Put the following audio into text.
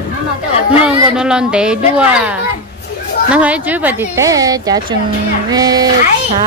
Nó còn nó lên để đua. Nó phải chú bà đi té chả chừng.